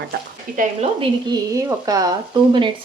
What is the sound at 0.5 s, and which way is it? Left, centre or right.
A woman's voice, right.